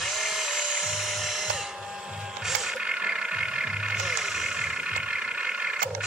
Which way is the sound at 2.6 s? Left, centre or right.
Centre.